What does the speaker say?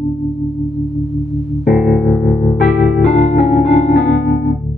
(no speech)